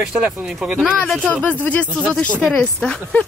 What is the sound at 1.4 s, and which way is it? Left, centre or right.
Speech, centre.